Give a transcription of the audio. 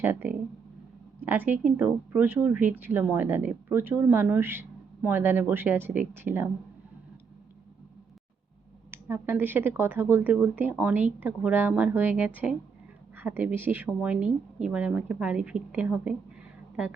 সাথে। আজকে কিন্তু প্রচুর ভিড় ছিল ময়দানে, প্রচুর মানুষ ময়দানে বসে আছে দেখছিলাম। আপনাদের সাথে কথা বলতে বলতে অনেকটা ঘোরা আমার হয়ে গেছে, হাতে বেশি সময় নেই, এবার আমাকে বাড়ি ফিরতে হবে। তার